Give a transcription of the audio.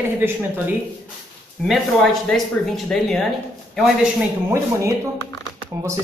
Revestimento ali, Metro White 10x20 da Eliane. É um revestimento muito bonito, como vocês